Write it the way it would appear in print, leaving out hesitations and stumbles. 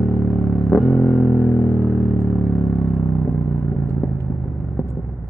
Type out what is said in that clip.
(no speech)